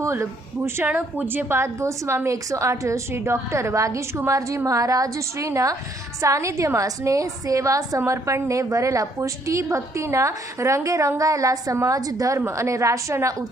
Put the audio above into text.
કુલ Bhushan પૂજ્યપાદ Goswami 108 Shri doctor Vagish Kumar ji મહારાજ શ્રીના સાનિધ્યમાં સ્નેહ, સેવા, સમર્પણને વરેલા, પુષ્ટિ ભક્તિના રંગે રંગાયેલા, સમાજ, ધર્મ અને રાષ્ટ્રના.